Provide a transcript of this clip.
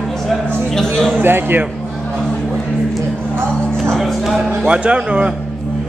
Thank you. Watch out, Nora.